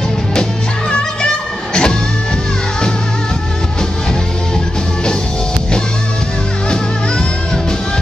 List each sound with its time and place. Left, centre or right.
0.3 s music: centre